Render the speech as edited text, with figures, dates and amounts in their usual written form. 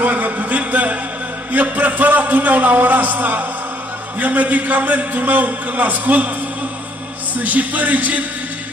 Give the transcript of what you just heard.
Fără cuvinte, e preferatul meu la ora asta, e medicamentul meu când l-ascult, sunt și fericit.